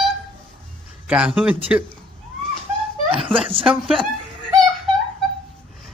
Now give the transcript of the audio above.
કામ થયું?